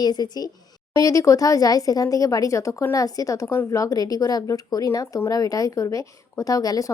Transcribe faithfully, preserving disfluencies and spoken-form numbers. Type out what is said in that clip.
এসেছি। আমি যদি কোথাও যাই, সেখান থেকে বাড়ি যতক্ষণ না আসছি ততক্ষণ ভ্লগ রেডি করে আপলোড করি না। তোমরাও এটাই করবে, কোথাও গেলে।